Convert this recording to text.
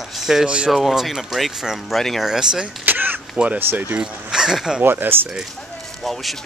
Okay, so we're taking a break from writing our essay. What essay, dude? What essay? Well, we should be.